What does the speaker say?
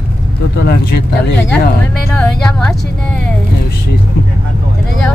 Tôi làm chuyện ta đi nhá. Mấy nó ở ra mà chuyện này.